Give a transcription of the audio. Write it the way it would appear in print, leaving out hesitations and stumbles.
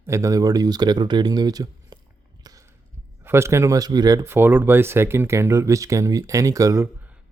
ایداں دے word use کریا کرو trading دے وچ۔ First candle must be red, followed by second candle, which can be any color.